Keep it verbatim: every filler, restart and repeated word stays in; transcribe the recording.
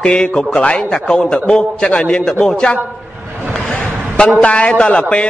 គេគ្រប់កន្លែងថាកូនទៅបួស ចឹងឲ្យនាងទៅបួសចាស់។ ប៉ុន្តែតើពេល